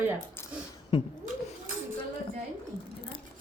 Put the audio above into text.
Colour જાય નહીં.